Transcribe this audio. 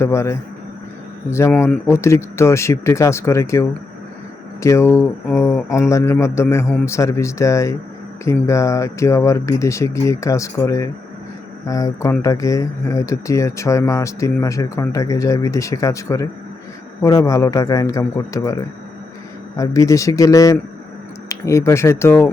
পারে। যেমন অতিরিক্ত শিফটে কাজ করে কেউ কেউ অনলাইনের মাধ্যমে হোম সার্ভিস দেয়, কিংবা কেউ আবার বিদেশে গিয়ে কাজ করে কন্ট্রাক্টে, হয়তো 6 মাস 3 মাসের কন্ট্রাক্টে যায় বিদেশে কাজ করে, ওরা ভালো টাকা ইনকাম করতে পারে। আর বিদেশে গেলে এই পেশায় তো।